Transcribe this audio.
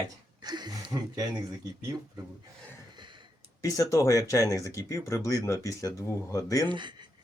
Чайник закипів. Після того, як чайник закипів, приблизно після 2 годин.